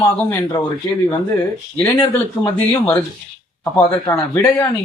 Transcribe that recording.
ஆகும் என்ற ஒரு கேள்வி வந்து இளைஞர்களுக்கு மத்தியிலும் வருது. அப்போ அதற்கான விடையா நீங்க